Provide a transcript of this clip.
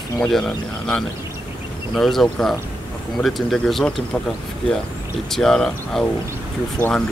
1800 unaweza uka accommodate ndege zote mpaka kufikia ATR au Q400.